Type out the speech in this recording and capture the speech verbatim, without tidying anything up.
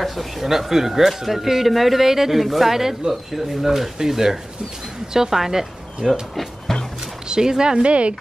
Or not food aggressive, but food motivated food and excited. Motivated. Look, she doesn't even know there's feed there. She'll find it. Yep. She's gotten big.